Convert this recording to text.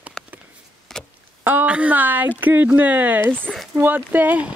Oh my goodness. What the